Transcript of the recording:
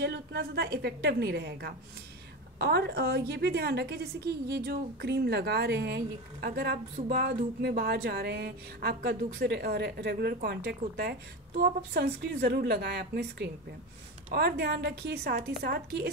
Jail उतना ज़्यादा effective नहीं रहेगा। और ये भी ध्यान रखें, जैसे कि ये जो क्रीम लगा रहे हैं, ये अगर आप सुबह धूप में बाहर जा रहे हैं, आपका धूप से रेगुलर कांटेक्ट होता है, तो आप सनस्क्रीन ज़रूर लगाएं अपने स्किन पे। और ध्यान रखिए साथ ही साथ कि।